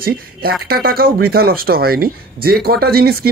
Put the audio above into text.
একটা টাকাও বৃথা নষ্ট হয়নি। যে কটা জিনিস।